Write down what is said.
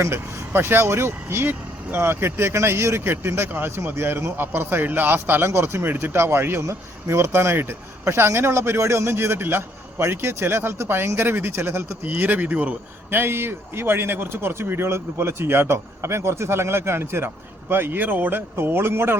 ഉണ്ട്. പക്ഷേ ഈ കെട്ടിയേക്കണ ഈ ഒരു കെട്ടിന്റെ കാശ് മതിയായിരുന്നു അപ്പുറ സൈഡിൽ ആ സ്ഥലം കുറച്ച് മേടിച്ചിട്ട് ആ വഴി ഒന്ന് നിവർത്താനായിട്ട്. പക്ഷെ അങ്ങനെയുള്ള പരിപാടി ഒന്നും ചെയ്തിട്ടില്ല. വഴിക്ക് ചില സ്ഥലത്ത് ഭയങ്കര വീതി, ചില സ്ഥലത്ത് തീരെ വീതി കുറവ്. ഞാൻ ഈ വഴീനെ കുറിച്ച് കുറച്ച് വീഡിയോകൾ ഇതുപോലെ ചെയ്യാം കേട്ടോ. അപ്പോൾ ഞാൻ കുറച്ച് സ്ഥലങ്ങളൊക്കെ കാണിച്ചു തരാം. ഇപ്പോൾ ഈ റോഡ് ടോളും കൂടെ.